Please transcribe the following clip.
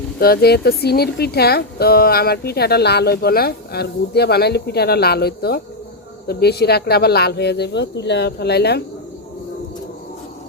তো যেহেতু চিনির পিঠা, তো আমার পিঠাটা লাল হইব না, আর গুড় দিয়ে বানাইলে পিঠাটা লাল হইতো, তো বেশি রাখলে আবার লাল হয়ে যাইব। তুলে ফেলাইলাম।